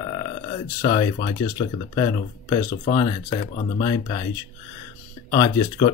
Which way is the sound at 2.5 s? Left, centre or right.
Left.